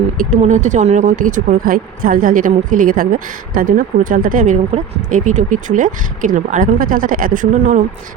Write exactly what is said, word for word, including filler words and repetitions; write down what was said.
একটু মনে হচ্ছে যে অন্যরকম একটা কিছু করে খাই, ঝাল ঝাল যেটা মুখে লেগে থাকবে, তার জন্য পুরো চালতাটাই আমি এরকম করে এপিট ওপিট ছুলে কেটে নেবো। আর এখনকার চালতাটা এত সুন্দর নরম।